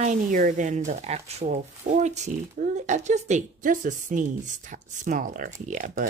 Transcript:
Tinier than the actual 40, just a sneeze smaller, yeah, but.